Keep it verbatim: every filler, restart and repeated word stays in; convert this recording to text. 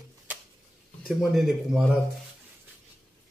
Uite, mă, nene, cum arată.